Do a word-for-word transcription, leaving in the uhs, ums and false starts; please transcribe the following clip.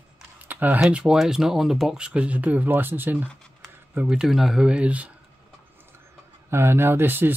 Uh, hence why it's not on the box, because it's to do with licensing, but we do know who it is. Uh, now this is